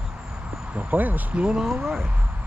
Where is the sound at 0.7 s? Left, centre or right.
Right.